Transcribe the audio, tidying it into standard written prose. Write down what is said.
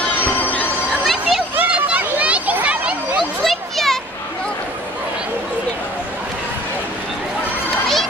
Olivia, run that leg, I'm in love with you. Are you